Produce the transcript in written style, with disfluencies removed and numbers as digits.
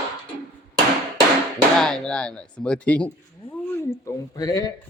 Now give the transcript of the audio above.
ไม่ได้ ไม่ได้ ไม่ได้ เสมอทิ้ง โอ้ย ตรงเป๊ะ